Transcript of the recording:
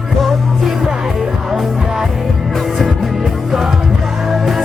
คนที่ไม่เอาไหนจะเหนื่อยก็แล้วแต่